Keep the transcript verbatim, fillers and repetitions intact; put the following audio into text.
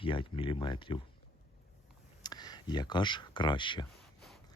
п'ять міліметрів. Яка ж краща?